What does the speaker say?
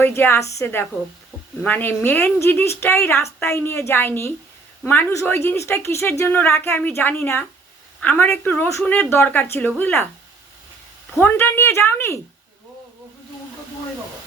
ওই যে আসছে দেখো, মানে মেন জিনিসটাই রাস্তায় নিয়ে যায়নি মানুষ। ওই জিনিসটা কিসের জন্য রাখে আমি জানি না। আমার একটু রসুনের দরকার ছিল, বুঝলা? ফোনটা নিয়ে যাওনি?